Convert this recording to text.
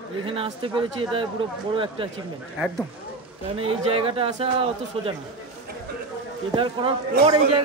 এখানে আসতে পেরেছি, এটা পুরো বড় একটা অ্যাচিভমেন্ট। একদম। কারণ এই জায়গাটা আসা অত সোজা না, কেদার করার পর এই জায়গা।